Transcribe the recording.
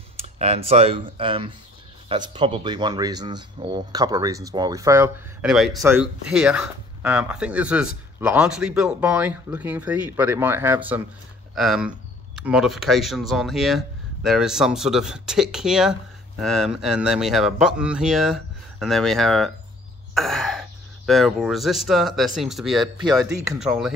And so that's probably one reason, or a couple of reasons why we failed. Anyway, so here, I think this was largely built by Looking for Heat, but it might have some modifications on here. There is some sort of tick here, and then we have a button here, and then we have a variable resistor. There seems to be a PID controller.